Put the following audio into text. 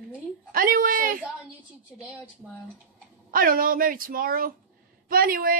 Anyway, So is that on YouTube today or tomorrow? I don't know, maybe tomorrow. But anyway.